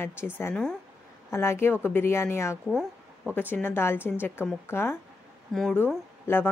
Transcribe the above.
Add చేశాను. అలాగే ఒక బిర్యానీ ఆకు, ఒక చిన్న దాల్చిన చెక్క ముక్క, 3 లవంగాలు.